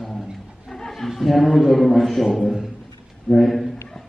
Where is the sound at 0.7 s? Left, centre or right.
Centre.